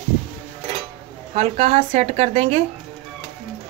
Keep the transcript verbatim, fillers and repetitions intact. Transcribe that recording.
हल्का सा सेट कर देंगे।